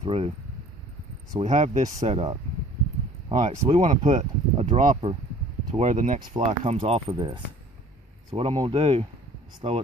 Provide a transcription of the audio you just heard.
Through. So we have this set up. All right, so we want to put a dropper to where the next fly comes off of this. So what I'm gonna do is throw it.